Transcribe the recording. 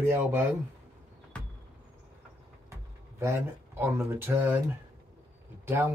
The elbow. Then on the return, down.